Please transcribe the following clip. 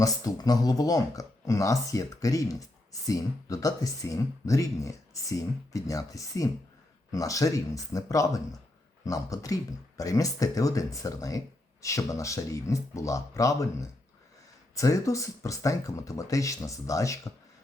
Наступна головоломка. У нас є така рівність. 7 додати 7 дорівнює 7 відняти 7. Наша рівність неправильна. Нам потрібно перемістити один сірник, щоб наша рівність була правильною. Це є досить простенька математична задачка.